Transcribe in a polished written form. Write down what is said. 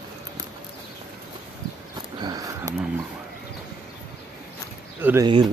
Aman.